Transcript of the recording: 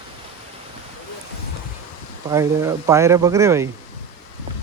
पायऱ्या पायऱ्या बघ रे भाई.